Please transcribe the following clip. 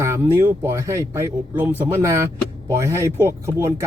3 นิ้ว ปล่อยให้ไปอบรมสัมมนา ปล่อยให้พวกขบวนการ